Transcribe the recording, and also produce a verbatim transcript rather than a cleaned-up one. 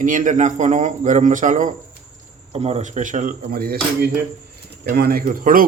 એની અંદર નાખવાનો ગરમ મસાલો, અમારો સ્પેશિયલ, અમારી રેસીપી છે. એમાં નાખ્યું થોડું.